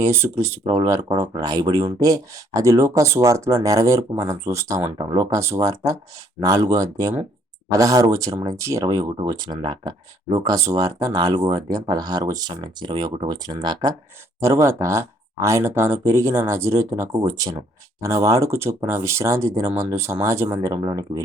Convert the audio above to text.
యేసుక్రీస్తు ప్రభుల వారి కొరకు రాయబడి ఉంటే అది లూకా సువార్తలో నెరవేర్పు మనం చూస్తూ ఉంటాం. లూకా సువార్త 4వ అధ్యాయము 16 వచనం నుంచి 21 వచనం దాకా. లూకా సువార్త 4వ అధ్యాయం 16 వచనం నుంచి 21 వచనం దాకా. తరువాత ఆయన తాను పెరిగిన నజరేతునకు వచ్చెను. తన వాడుక చొప్పున విశ్రాంతి దినమందు సమాజ మందిరంలోనికి.